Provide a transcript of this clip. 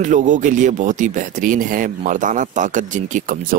लोगों के लिए बहुत ही बेहतरीन है। मर्दाना ताकत जिनकी कमज़ोर।